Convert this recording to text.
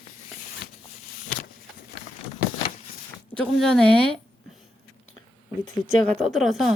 조금 전에 우리 둘째가 떠들어서.